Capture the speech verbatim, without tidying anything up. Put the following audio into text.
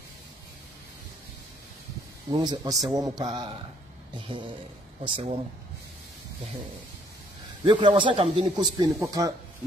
Wɔn sɛ ɔsɛ wɔn paa, ɛhɛn, ɔsɛ wɔn, ɛhɛn. Wei kura wɔsan ka mede ne kɔ Spain kɔka.